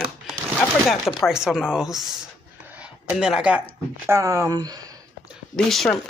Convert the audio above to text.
I forgot the price on those. And then I got these shrimp.